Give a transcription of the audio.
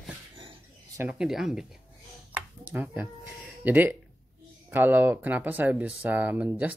Sendoknya diambil. Oke. Jadi kalau kenapa saya bisa menjust